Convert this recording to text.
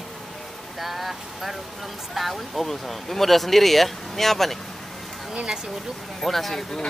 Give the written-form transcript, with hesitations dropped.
Udah baru belum setahun. Oh, belum setahun. Tapi modal sendiri ya. Ini apa nih? Ini nasi uduk. Oh, nasi uduk.